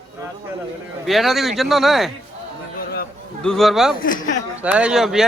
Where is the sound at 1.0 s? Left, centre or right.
Centre.